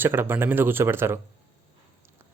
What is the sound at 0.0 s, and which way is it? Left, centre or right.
Speech, right.